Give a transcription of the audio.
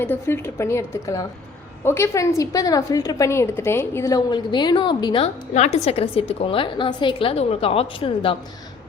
இதை ஃபில்ட்ரு பண்ணி எடுத்துக்கலாம். ஓகே ஃப்ரெண்ட்ஸ், இப்போ இதை நான் ஃபில்ட்ரு பண்ணி எடுத்துட்டேன். இதில் உங்களுக்கு வேணும் அப்படின்னா நாட்டு சர்க்கரை சேர்த்துக்கோங்க. நான் சேர்க்கல, அது உங்களுக்கு ஆப்ஷனல் தான்.